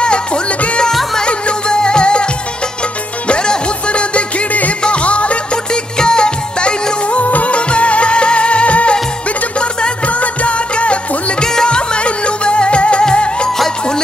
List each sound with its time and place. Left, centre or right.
0.0 s music: left
3.3 s music: left
4.5 s music: left
4.8 s music: left
5.7 s music: left
7.1 s music: left
7.5 s music: left
9.6 s music: left
10.0 s music: left
11.4 s music: left
11.7 s music: left